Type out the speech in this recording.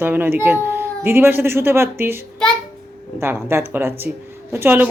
হবে না ওইদিকে। দিদিভাইয়ের সাথে শুতে পারতিস। দাঁড়া, দাঁত করাচ্ছি। তো চলো।